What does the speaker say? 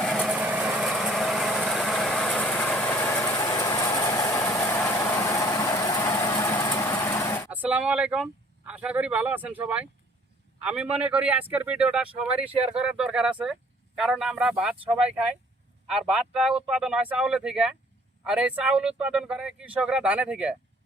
আসসালামু আলাইকুম, আশা করি ভালো আছেন সবাই। আমি মনে করি আজকের ভিডিওটা সবারই শেয়ার করার দরকার আছে, কারণ আমরা ভাত সবাই খাই, আর ভাতটা উৎপাদন হয় চাউলে থেকে, আর এই চাউল উৎপাদন করে কৃষকরা ধানে থেকে।